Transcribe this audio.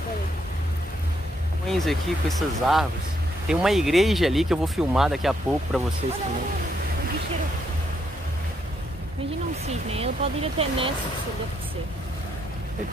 Aqui com essas árvores. Tem uma igreja ali que eu vou filmar daqui a pouco pra vocês também. Imagina um cisne, ele pode ir até Ness se ele apetecer.